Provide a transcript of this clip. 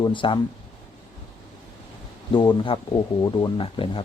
ดนซ้ำ โดนครับ โอ้โห โดนหนักเลยนะครับ